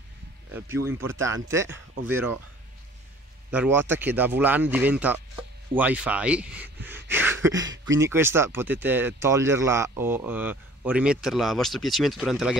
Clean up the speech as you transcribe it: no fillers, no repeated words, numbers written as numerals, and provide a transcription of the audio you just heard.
Più importante, ovvero la ruota che da WLAN diventa Wi-Fi. Quindi questa potete toglierla o rimetterla a vostro piacimento durante la gara.